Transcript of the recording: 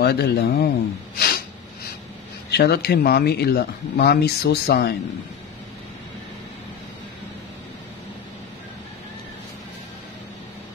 Hello. Shoutout kay Mami Ila, Mami Susan.